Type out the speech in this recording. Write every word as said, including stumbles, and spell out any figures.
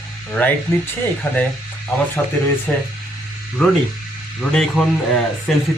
Ride নিচ্ছি। এখানে আমার সাথে রয়েছে রনি। রনি এখন সেলফি।